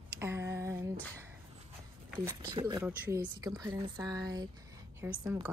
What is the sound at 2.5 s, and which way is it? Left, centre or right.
Speech, centre.